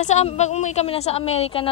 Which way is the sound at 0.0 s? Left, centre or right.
Centre.